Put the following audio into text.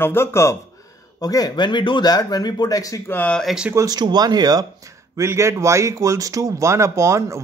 Of the curve. Okay, when we do that, when we put x equals to 1 here, we'll get y equals to 1 upon